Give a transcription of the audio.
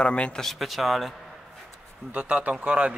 Veramente speciale, dotato ancora di